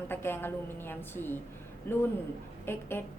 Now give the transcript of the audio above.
ตะแกรงอลูมิเนียมฉีกรุ่น XS.